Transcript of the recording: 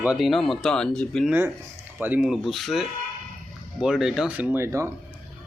பார்த்தீங்கன்னா மொத்தம் 5 பின்னு, 13 push, bolt item, sim item.